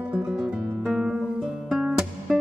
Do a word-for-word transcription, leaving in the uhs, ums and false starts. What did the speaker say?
(no speech)